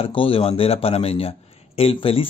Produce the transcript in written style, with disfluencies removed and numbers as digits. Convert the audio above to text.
Barco de bandera panameña, el Feliz.